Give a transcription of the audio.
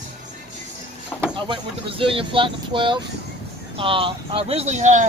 I went with the Resilion Platinum 12. I originally had